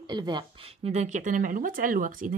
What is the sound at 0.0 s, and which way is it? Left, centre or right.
Speech, centre.